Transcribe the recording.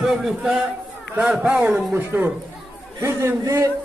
Bütövlükdə bərpa olunmuşdur. Biz indi.